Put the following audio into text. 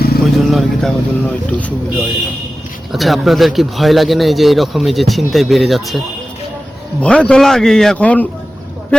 ওই জন্য আর কি তার জন্য একটু সুবিধা হয়। আচ্ছা, আপনাদের কি ভয় লাগে না এই যে এরকম এই যে ছিনতাই বেড়ে যাচ্ছে? ভয় তো লাগে এখন।